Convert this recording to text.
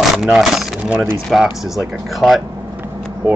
Nuts in one of these boxes, like a cut or